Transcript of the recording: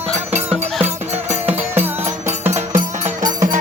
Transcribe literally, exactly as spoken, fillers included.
पाऊल.